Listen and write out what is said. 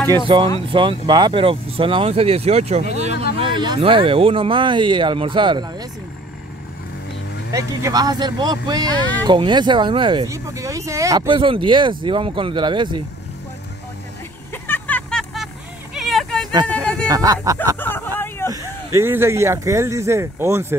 Que son, va, pero son las 11:18. 9, uno más y almorzar. Es que ¿qué vas a hacer vos, pues? Con ese van 9. Sí, porque yo hice este. Ah, pues son 10 y vamos con los de la Bessie. Y yo contando los demás. Y dice, y aquel dice 11.